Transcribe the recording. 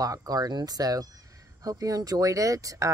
Garden. So hope you enjoyed it.